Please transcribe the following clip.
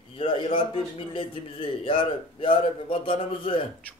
Ya Rabbi milletimizi, Ya Rabbi, Ya Rabbi vatanımızı.